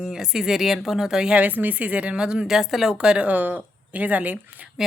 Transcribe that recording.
Caesarean पण होतं. ह्यावेळेस मी सिझेरियनमधून जास्त लवकर हे झाले. मी.